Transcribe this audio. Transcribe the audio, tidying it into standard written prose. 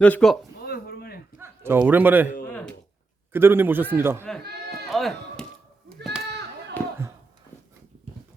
안녕하십니까. 오랜만에. 자, 오랜만에 그대로님 모셨습니다. 아이.